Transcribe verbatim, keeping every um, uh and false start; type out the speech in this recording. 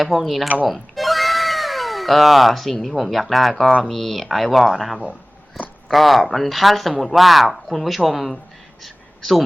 พวกนี้นะครับผม ก็สิ่งที่ผมอยากได้ก็มีไอวอลนะครับผม ก็มันถ้าสมมติว่าคุณผู้ชม สุ่ม